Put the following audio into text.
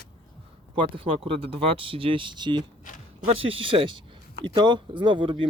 Płatew ma akurat 2,30, 2,36. I to znowu robimy.